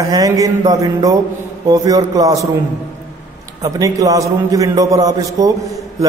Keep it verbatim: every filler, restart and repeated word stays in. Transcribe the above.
Hang in the window of your classroom. अपनी classroom की window पर आप इसको।